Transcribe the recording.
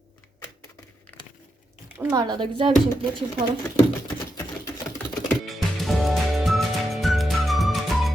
Bunlarla da güzel bir şekilde çırpalım.